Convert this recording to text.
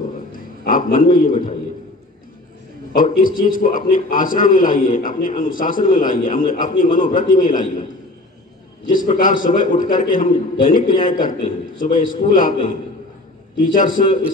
आप मन में ये बैठाइए और इस चीज को अपने आचरण में लाइए, अपने अनुशासन में लाइए, अपनी मनोवृत्ति में लाइए। जिस प्रकार सुबह उठ करके हम दैनिक क्रियाएं करते हैं, सुबह स्कूल आते हैं, टीचर्स।